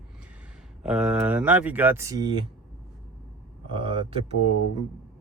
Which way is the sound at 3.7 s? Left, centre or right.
Centre.